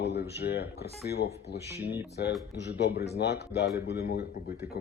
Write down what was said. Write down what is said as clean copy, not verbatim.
Вже красиво в площині. Це дуже добрий знак. Далі будемо робити.